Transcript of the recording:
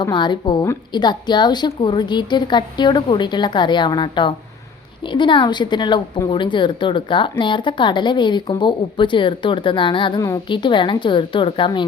മാറിപ്പോവും. ഇത് അത്യാവശ്യം കുറുകിയിട്ട് ഒരു കട്ടിയോട് കൂടിയിട്ടുള്ള കറിയാവണം കേട്ടോ. ഇതിനാവശ്യത്തിനുള്ള ഉപ്പും കൂടി ചേർത്ത് കൊടുക്കുക. നേരത്തെ കടല വേവിക്കുമ്പോൾ ഉപ്പ് ചേർത്ത് കൊടുത്തതാണ്, അത് നോക്കിയിട്ട് വേണം ചേർത്ത് കൊടുക്കാൻ വേണ്ടി.